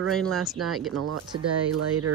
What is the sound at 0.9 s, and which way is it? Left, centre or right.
Speech, right.